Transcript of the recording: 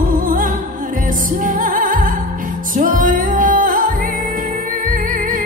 아래서 조용히.